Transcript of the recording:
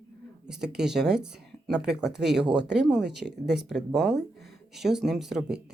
Ось такий живець, наприклад, ви його отримали чи десь придбали, що з ним зробити?